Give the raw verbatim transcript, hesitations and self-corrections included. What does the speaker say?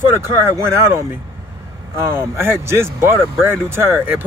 Before the car had went out on me, um, I had just bought a brand new tire and put